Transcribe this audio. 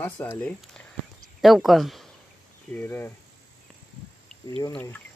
हाँ साले। तब का? फिर यो नहीं।